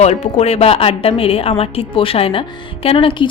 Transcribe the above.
গল্প করে বা আড্ডা মেরে আমার ঠিক পোষায় না, কেননা।